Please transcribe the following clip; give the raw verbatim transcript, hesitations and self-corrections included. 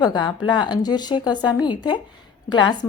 बघा, आपला अंजीर शेक असा मी इथे ग्लास.